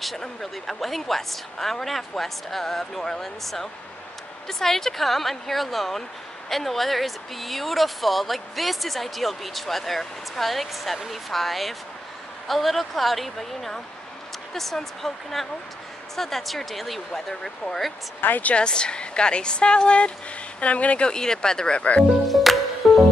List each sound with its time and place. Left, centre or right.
0.0 s speech: centre
18.2 s speech: left
18.5 s a woman's voice: left
21.1 s speech: centre
22.3 s music: centre